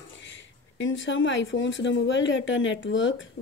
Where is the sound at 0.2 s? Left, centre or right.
Left.